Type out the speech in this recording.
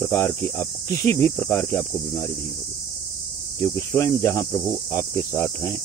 किसी भी प्रकार की आपको बीमारी नहीं होगी, क्योंकि स्वयं जहां प्रभु आपके साथ हैं।